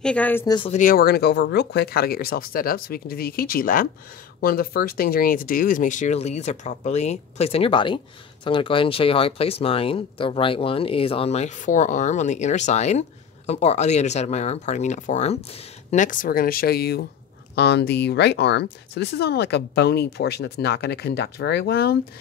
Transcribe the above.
Hey guys, in this video, we're going to go over real quick how to get yourself set up so we can do the EKGLab. One of the first things you're going to need to do is make sure your leads are properly placed on your body. So I'm going to go ahead and show you how I place mine. The right one is on my forearm on the inner side, or on the underside of my arm, pardon me, not forearm. Next, we're going to show you on the right arm. So this is on like a bony portion that's not going to conduct very well.